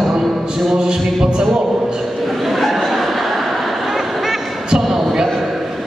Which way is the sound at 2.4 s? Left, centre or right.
Centre.